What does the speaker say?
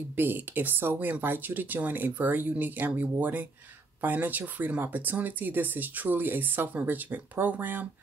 Big? If so, we invite you to join a very unique and rewarding financial freedom opportunity. This is truly a self-enrichment program.